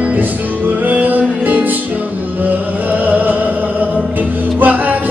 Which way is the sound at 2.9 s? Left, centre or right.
Right.